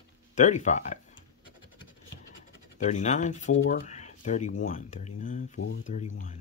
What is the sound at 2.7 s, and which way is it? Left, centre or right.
Speech, left.